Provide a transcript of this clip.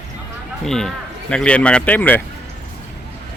นี่นักเรียนมากันเต็มเลย